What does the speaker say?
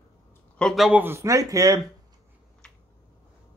Hooked up with a snakehead.